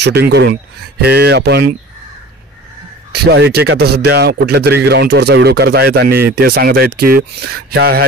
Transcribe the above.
Shooting करून हे आपण एक एक आता सध्या कुठल्या तरी ग्राउंडवरचा व्हिडिओ करत आहेत आणि ते सांगत आहेत की ह्या ह्या.